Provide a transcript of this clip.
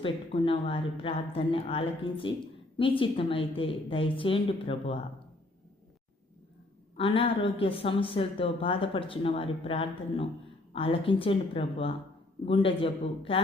పెట్టుకున్న వారి ప్రార్థనని ఆలకించి మీ చిత్తమైతే దయచేయండి ప్రభువా. అనారోగ్య సమస్యలతో బాధపడుచున్న వారి ప్రార్థనను ఆలకించండి ప్రభువా. గుండె జబ్బు,